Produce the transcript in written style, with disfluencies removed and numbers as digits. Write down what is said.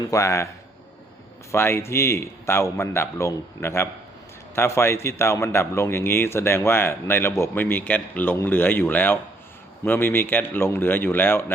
กว่า ไฟที่เตามันดับลงนะครับ ถ้าไฟที่เตามันดับลงอย่างนี้ แสดงว่าในระบบไม่มีแก๊สหลงเหลืออยู่แล้ว เมื่อไม่มีแก๊สหลงเหลืออยู่แล้ว